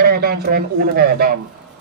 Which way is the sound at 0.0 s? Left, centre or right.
Right.